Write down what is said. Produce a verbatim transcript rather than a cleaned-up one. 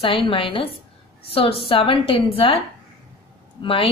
Sign minus. So seven tens are minus.